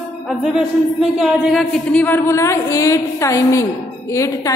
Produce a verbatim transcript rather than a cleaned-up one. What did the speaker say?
Observation में क्या आ जाएगा, कितनी बार बोला है, eight timing, eight.